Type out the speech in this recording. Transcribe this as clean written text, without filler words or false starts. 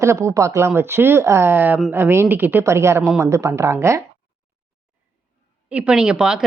பூ பாக்கெலாம் வச்சு வேண்டிக்கிட்டு பரிகாரமும் வந்து பண்ணுறாங்க. இப்போ நீங்கள் பார்க்குற.